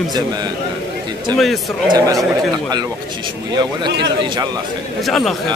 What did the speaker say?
الثمن. الله يسر الأمور. الثمن هو اللي تقل الوقت شي شوية، ولكن يجعل الله خير. يجعل الله خير.